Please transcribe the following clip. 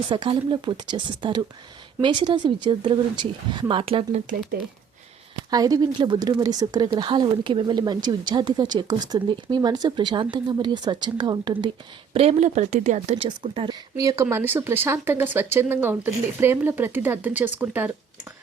సకాలంలో పూర్తి చేస్తారు. మేషరాశి విద్యార్థుల గురించి మాట్లాడినట్లయితే ఐదు ఇంట్లో బుధుడు మరియు శుక్ర గ్రహాల ఉనికి మిమ్మల్ని మంచి విద్యార్థిగా చేకూరుస్తుంది. మీ మనసు ప్రశాంతంగా మరియు స్వచ్ఛంగా ఉంటుంది. ప్రేమలో ప్రతిదీ అర్థం చేసుకుంటారు. మీ యొక్క మనసు ప్రశాంతంగా స్వచ్ఛందంగా ఉంటుంది. ప్రేమలో ప్రతిదీ అర్థం చేసుకుంటారు.